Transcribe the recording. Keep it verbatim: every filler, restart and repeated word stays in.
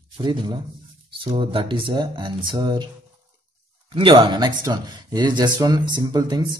புரியுதுங்களா? So that is a answer. இங்கே வாங்க, நெக்ஸ்ட் ஒன். இது just one simple things.